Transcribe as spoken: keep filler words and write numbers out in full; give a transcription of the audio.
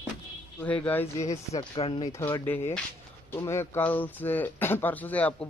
तो है गाइस, ये है सेकंड नहीं थर्ड डे है। तो मैं कल से परसों से आपको।